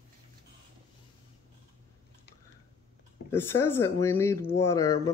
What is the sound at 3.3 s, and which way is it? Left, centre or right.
Speech, centre.